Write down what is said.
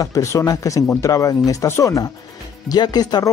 Las personas que se encontraban en esta zona, ya que esta roca